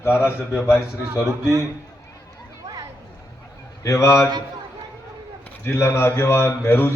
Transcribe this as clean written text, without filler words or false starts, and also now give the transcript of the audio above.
ધારાસભ્ય ભાઈ શ્રી સ્વરૂપજી, એવા જ જિલ્લાના આગેવાન મહેરુજી.